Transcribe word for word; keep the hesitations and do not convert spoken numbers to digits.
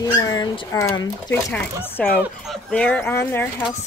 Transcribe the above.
Dewormed um, three times. So they're on their health.